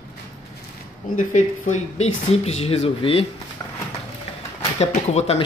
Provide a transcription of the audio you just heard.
Um defeito que foi bem simples de resolver. Daqui a pouco eu vou estar